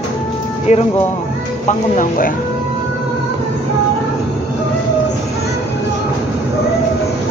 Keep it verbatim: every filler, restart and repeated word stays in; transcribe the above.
이런 거 방금 나온 거야.